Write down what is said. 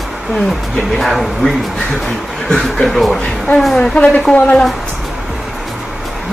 อืม เห็นไม่ได้ผมวิ่ง กระโดดเลย เออทำไมไปกลัวมันล่ะ?